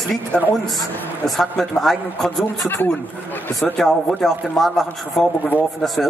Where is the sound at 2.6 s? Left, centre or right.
Left.